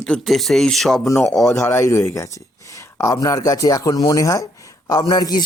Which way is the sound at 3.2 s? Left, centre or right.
Left.